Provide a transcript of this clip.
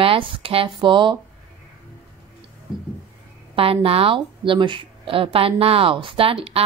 Press K4. By now, stand.